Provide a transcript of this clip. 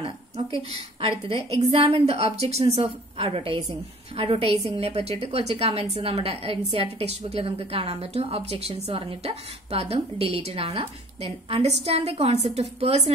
Okay, അടുത്തത് examine the objections of advertising. അഡ്വർടൈസിംഗിനെ പറ്റിയിട്ട് കുറച്ച് കമന്റ്സ് നമ്മുടെ NCERT text ബുക്കിൽ നമുക്ക് കാണാൻ പറ്റും, ഒബ്ജെക്ഷൻസ് പറഞ്ഞിട്ട്. അപ്പൊ അതും ഡിലീറ്റഡ് ആണ്. Then understand the concept of personal.